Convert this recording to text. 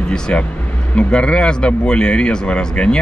50, ну, гораздо более резво разгоняется.